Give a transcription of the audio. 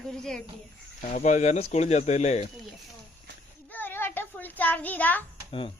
അപ്പൊ അത് കാരണം സ്കൂളിൽ ചേർത്തല്ലേ? ഇത് ഒരു വട്ടം ഫുൾ ചാർജ് ചെയ്താ.